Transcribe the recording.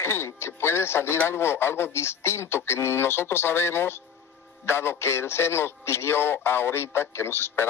Que puede salir algo distinto que ni nosotros sabemos, dado que el CEN nos pidió ahorita que nos esperamos.